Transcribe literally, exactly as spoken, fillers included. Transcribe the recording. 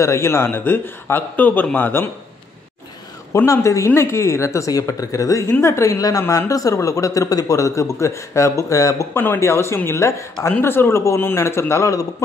ரயிலானது October மாதம் ஒன்றாம் தேதி இன்னைக்கு ரத்து செய்யப்பட்டிருக்கிறது. இந்த ட்ரெயினில் நம்ம அன்ரிசர்வில் கூட திருப்பதி போகிறதுக்கு book book book பண்ண வேண்டிய அவசியம் இல்லை. அன்ரிசர்வில் போகணும்னு நினச்சிருந்தாலும் அல்லது புக்.